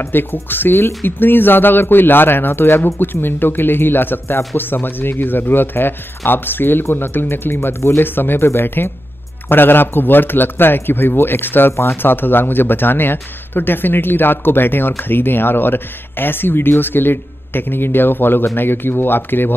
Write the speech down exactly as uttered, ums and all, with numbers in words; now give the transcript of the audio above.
देखो सेल इतनी ज़्यादा अगर कोई ला रहा है ना तो यार वो कुछ मिनटों के लिए ही ला सकता है, आपको समझने की ज़रूरत है। आप सेल को नकली नकली मत बोले, समय पे बैठें। और अगर आपको वर्थ लगता है कि भाई वो एक्स्ट्रा पाँच सात हज़ार मुझे बचाने हैं तो डेफिनेटली रात को बैठें और ख़रीदें यार। और ऐसी वीडियोस के लिए टेक्निक इंडिया को फॉलो करना है क्योंकि वो आपके लिए बहुत।